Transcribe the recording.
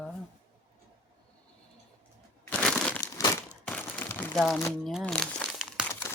Dami niya.